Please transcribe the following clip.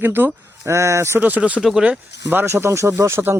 কিন্তু ছোট ছোট ছোট করে 12 শতাংশ, 10 শতাংশ।